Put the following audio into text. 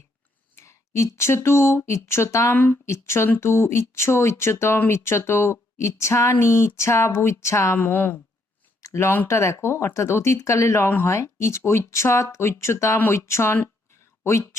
ইচ্ছতু, ইচ্ছতাম, ইচ্ছন্তু, ইচ্ছ, ইচ্ছতম, ইচ্ছত, ইচ্ছানি, ইচ্ছাবো, ইচ্ছামো। লংটা দেখো, অর্থাৎ অতীতকালে লং হয়। ঐচ্ছত, ঐচ্ছতাম, ঐচ্ছন।